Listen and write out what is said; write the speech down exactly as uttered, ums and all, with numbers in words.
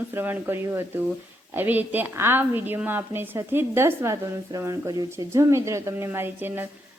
શ્રવણ કર્યું હતું. એવી રીતે આ વિડીયોમાં આપણે છ થી દસ વાતોનું શ્રવણ કર્યું છે. જો મિત્રો, તમને મારી ચેનલ